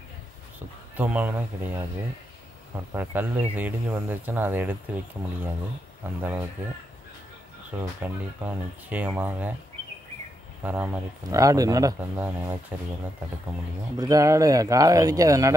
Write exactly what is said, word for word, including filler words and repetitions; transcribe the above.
சுத்தமாலுமே கிடையாது. ஒரு கல் இடிஞ்சு வந்துருச்சுன்னா அதை எடுத்து வைக்க முடியாது அந்த அளவுக்கு. ஸோ கண்டிப்பாக நிச்சயமாக பராமரிப்பு ஆடு நட. மட்டும்தான் நிலச்சரிவுகளை தடுக்க முடியும். இப்படி தான் ஆடு காலை அதிக்க அதை நட.